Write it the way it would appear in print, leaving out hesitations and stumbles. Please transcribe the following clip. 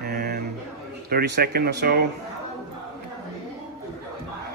And 30 seconds or so.